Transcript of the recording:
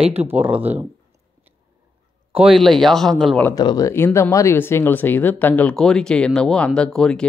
Light போடுறது, கோயிலில் யாகங்கள் வளர்த்துறது, இந்த மாதிரி விஷயங்கள் செய்து தங்கள் கோரிக்கை என்னவோ அந்த கோரிக்கை.